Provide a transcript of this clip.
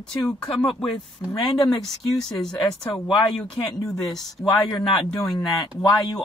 To come up with random excuses as to why you can't do this, why you're not doing that, why you